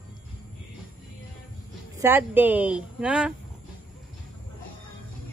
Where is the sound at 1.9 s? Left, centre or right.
Centre.